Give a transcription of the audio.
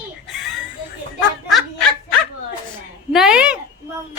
नहीं।